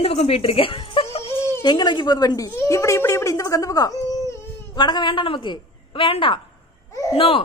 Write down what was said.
இந்த பக்கம் போயிட்டு இருக்க? எங்க நோக்கி போகுது வண்டி? இப்படி இப்படி இப்படி, இந்த பக்கம் இந்த பக்கம். வடகம் வேண்டாம் நமக்கு, வேண்டாம். நோ.